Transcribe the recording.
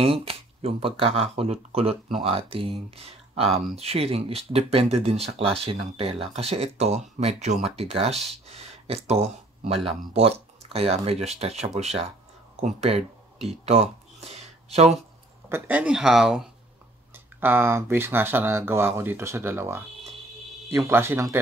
Yung pagkakakulot-kulot ng ating shirring is depende din sa klase ng tela. Kasi ito medyo matigas, ito malambot. Kaya medyo stretchable siya compared dito. So, but anyhow, based nga sa nagawa ko dito sa dalawa, yung klase ng tela.